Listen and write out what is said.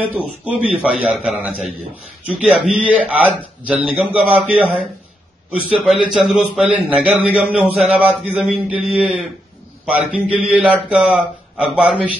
तो उसको भी FIR कराना चाहिए। क्योंकि अभी ये आज जल निगम का वाकया है, उससे पहले चंद रोज पहले नगर निगम ने हुसैनाबाद की जमीन के लिए पार्किंग के लिए लाट का अखबार में।